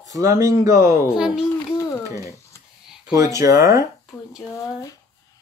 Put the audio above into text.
Flamingo. Flamingo. Okay. Put your Put your.